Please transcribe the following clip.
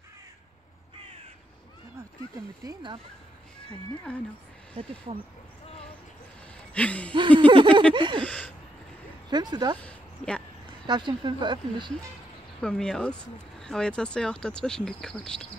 Sag mal, was geht denn mit denen ab? Keine Ahnung. Seid ihr vom... Filmst du das? Ja. Darf ich den Film veröffentlichen? Von mir aus. Aber jetzt hast du ja auch dazwischen gequatscht.